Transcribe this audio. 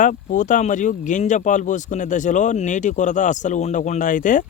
పూత మరియు గింజ పాలు పోసుకునే దశలో నీటి కొరత అస్సలు ఉండకుండా అయితే.